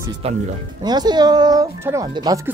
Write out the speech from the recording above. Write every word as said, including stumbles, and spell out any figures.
수 있답니다. 안녕하세요. 촬영 안 돼. 마스크.